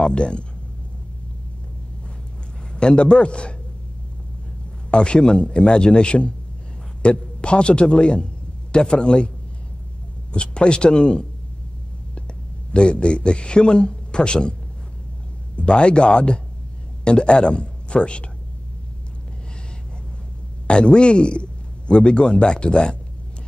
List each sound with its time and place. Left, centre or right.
0.0 s a man's voice: left
2.7 s a man's voice: left
4.9 s a man's voice: left
10.3 s a man's voice: left
12.7 s a man's voice: left
15.5 s a man's voice: left
20.6 s a man's voice: left